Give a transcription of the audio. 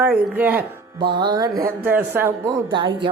வாழ்க பாரத சமுதாயம்.